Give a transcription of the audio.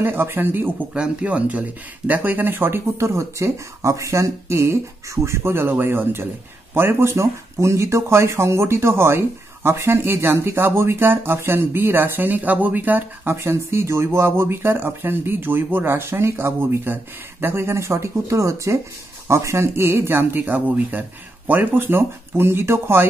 Option D উপক্রান্তীয় অঞ্চলে। দেখো এখানে সঠিক উত্তর হচ্ছে অপশান এ শুষ্ক জলবায়ু অঞ্চলে। পরের প্রশ্ন, পুঞ্জিত ক্ষয় সংগঠিত হয়? অপশান এ যান্ত্রিক আবহবিকার, অপশান বি রাসায়নিক আবহবিকার, অপশান সি জৈব আবহবিকার, অপশান ডি জৈব রাসায়নিক আবহবিকার। দেখো এখানে সঠিক উত্তর হচ্ছে অপশান এ যান্ত্রিক আবহবিকার। পরের প্রশ্ন, পুঞ্জিত ক্ষয়